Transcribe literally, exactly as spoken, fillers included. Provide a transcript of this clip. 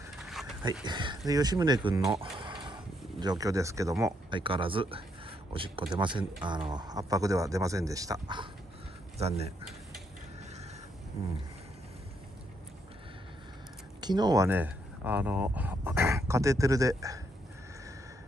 はい。で、吉宗君の状況ですけども、相変わらずおしっこ出ません。あの圧迫では出ませんでした。残念。うん。昨日はね、あのカテーテルで。